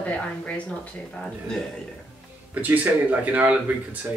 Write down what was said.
A bit angry is not too bad. Yeah. But you say, like in Ireland, we could say.